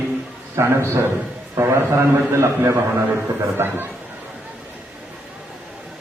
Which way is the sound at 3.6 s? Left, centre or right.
Right.